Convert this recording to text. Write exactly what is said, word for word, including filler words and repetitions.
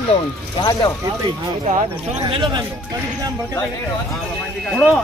कहाँ जाओ?